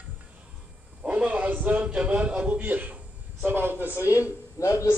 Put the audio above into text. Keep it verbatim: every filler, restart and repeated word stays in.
عمر عزام كمال أبو بيحة سبعة وتسعين، نابلس.